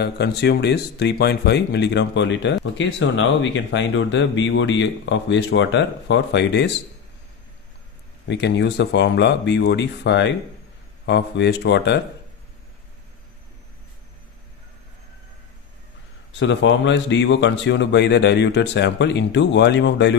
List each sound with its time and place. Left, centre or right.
0.0 s speech: left
8.3 s speech: left
16.3 s speech: left